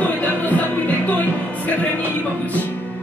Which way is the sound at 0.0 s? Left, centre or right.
Left.